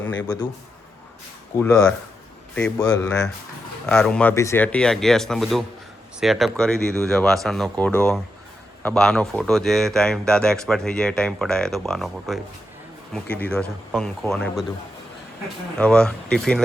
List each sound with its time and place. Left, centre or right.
0.0 s a sound: left
1.5 s speech: centre
15.8 s speech: centre